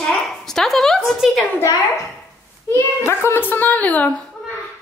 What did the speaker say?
Staat er wat? Wat zit dan daar? Hier. Waar komt het vandaan, Luan?